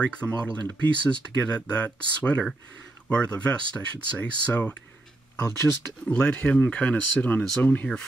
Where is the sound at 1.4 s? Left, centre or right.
Left.